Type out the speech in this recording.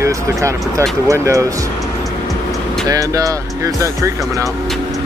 Used to kind of protect the windows. And here's that tree coming out.